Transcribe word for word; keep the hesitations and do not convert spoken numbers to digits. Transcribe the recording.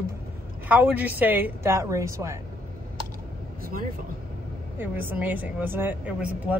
How would you say that race went? It was wonderful. It was amazing, wasn't it? It was blood.